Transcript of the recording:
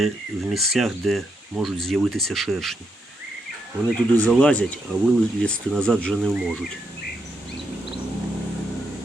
В місцях, де можуть з'явитися шершні. Вони туди залазять, а вилізти назад вже не можуть.